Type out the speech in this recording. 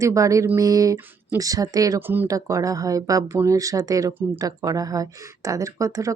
বাড়ির মেয়ের সাথে এরকমটা করা হয় বা বোনের সাথে এরকমটা করা হয়, তাদের কতটা।